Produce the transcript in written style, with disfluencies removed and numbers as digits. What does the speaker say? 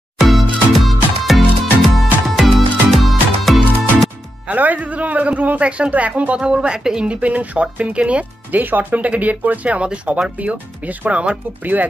Hello guys, this is Room, welcome to Room Section. তো এখন কথা বলবো একটা ইন্ডিপেন্ডেন্ট শর্ট ফিল্মকে নিয়ে, যেই শর্ট ফিল্মটাকে ডিরেক্ট করেছে আমাদের সবার প্রিয়, বিশেষ করে আমার খুব প্রিয়।